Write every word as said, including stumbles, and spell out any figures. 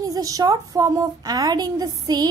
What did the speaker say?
Is a short form of adding the same.